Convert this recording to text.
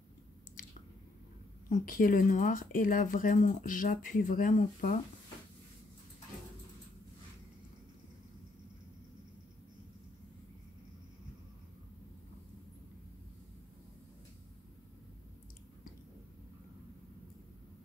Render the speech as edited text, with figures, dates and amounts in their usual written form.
Donc qui est le noir. Et là vraiment, j'appuie vraiment pas.